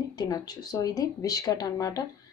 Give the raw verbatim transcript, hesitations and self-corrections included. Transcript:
తినచ్చు. సో ఇది wish cut అనమాట.